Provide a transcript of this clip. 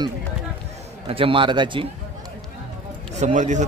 मार्गाची समोर दिसत.